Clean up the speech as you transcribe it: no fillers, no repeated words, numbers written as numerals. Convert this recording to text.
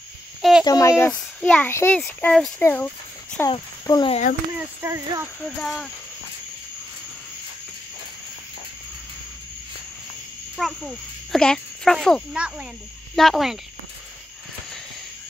It Still my go. Yeah, his go still. So, pull it up. I'm gonna start it off with a front full. Okay, front full. Not landed. Not landed.